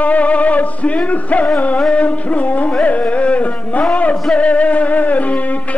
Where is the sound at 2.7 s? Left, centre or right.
Left.